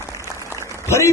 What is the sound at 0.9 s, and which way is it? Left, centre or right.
Speech, left.